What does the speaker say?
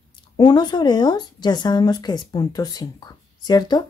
1 sobre 2 ya sabemos que es 0.5, ¿cierto?